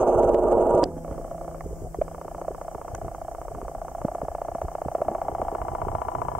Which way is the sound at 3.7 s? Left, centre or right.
Centre.